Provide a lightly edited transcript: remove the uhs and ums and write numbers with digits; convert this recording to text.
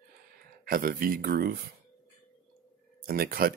have a V groove, and they cut